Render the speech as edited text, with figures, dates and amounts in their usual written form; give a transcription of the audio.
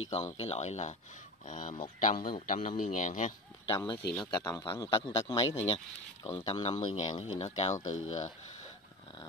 Chỉ còn cái loại là 100 với 150 ngàn ha. 100 thì nó cả tầm khoảng tấc tấc mấy thôi nha. Còn 150 ngàn thì nó cao từ.